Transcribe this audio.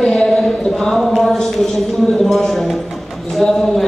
You have it, the pommel horse, which included the mushroom, is definitely my